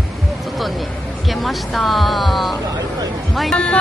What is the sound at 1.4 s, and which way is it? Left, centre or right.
Speech, centre.